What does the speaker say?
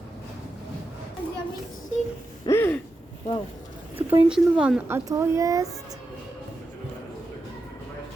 Wow. To pajęczynowane, a to jest.